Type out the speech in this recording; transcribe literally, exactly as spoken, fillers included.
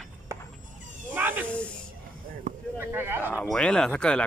Abuela, saca de la